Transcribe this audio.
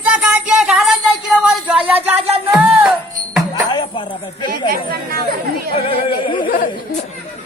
காட்டிய காலம் தைக்கிற ஒரு ஜோயா ஜாஜன்னு. வாய பாடுறா.